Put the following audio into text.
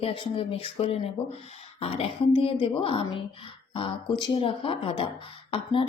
একসঙ্গে মিক্স করে নেব। আর এখন দিয়ে দেব আমি কুচিয়ে রাখা আদা। আপনার।